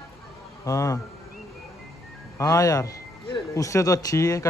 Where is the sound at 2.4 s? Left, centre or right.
Centre.